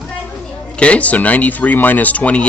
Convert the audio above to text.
Okay, so 93 minus 28.